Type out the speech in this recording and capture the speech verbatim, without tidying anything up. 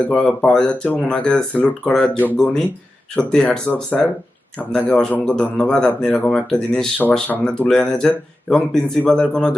পাওয়া যাচ্ছে এবং ওনাকে স্যালুট করার যোগ্য উনি। সত্যি hats off sir, আপনাকে অসংখ্য ধন্যবাদ, আপনি এরকম একটা জিনিস সবার সামনে তুলে এনেছেন এবং প্রিন্সিপালের কোনো।